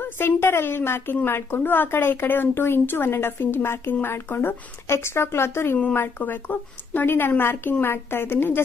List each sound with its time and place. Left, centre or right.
0.0 s a woman's voice: left